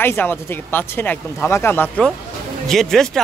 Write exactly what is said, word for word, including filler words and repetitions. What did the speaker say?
Price আমাদের থেকে পাচ্ছেন একদম ধামাকা, মাত্র যে ড্রেসটা।